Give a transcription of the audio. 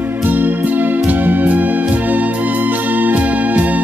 (no speech)